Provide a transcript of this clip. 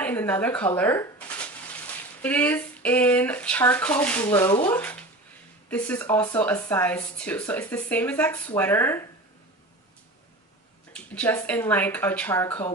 In another color. It is in charcoal blue. This is also a size 2. So it's the same exact sweater, just in like a charcoal.